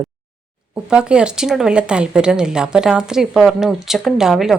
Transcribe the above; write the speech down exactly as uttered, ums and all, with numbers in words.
ഉപ്പാക്ക് ഇറച്ചിനോട് വലിയ താല്പര്യമൊന്നുമില്ല. അപ്പോൾ രാത്രി ഇപ്പോൾ പറഞ്ഞു ഉച്ചക്കും രാവിലെ.